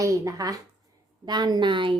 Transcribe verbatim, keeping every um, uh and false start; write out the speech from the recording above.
นะคะ ด้านใน